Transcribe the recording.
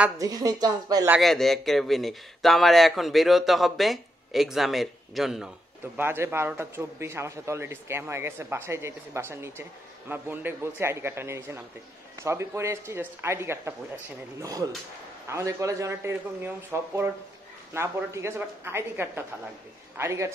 যেখানে চান্স পাই লাগাই দেয় একেবারে বিনি। তো আমার এখন বেরোতে হবে এক্সামের জন্য। তো বাজে 12:24, আমার সাথে অলরেডি স্ক্যাম হয়ে গেছে। বাসায় যাইতেছি, বাসার নিচে আমার বোনকে বলছি আইডি কার্ডটা নিয়ে নিচে নামতে, সবই পরে এসেছি, জাস্ট আইডি কার্ডটা পরে আসেনি। লোল, আমাদের কলেজে অনেকটা এরকম নিয়ম, সব পড়ো না পড়ো ঠিক আছে, বাট আইডি কার্ডটা লাগবে। ID card.